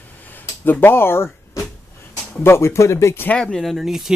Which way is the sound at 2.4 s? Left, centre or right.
Left.